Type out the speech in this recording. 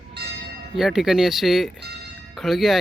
या ठिकाणी असे खळगे आहे.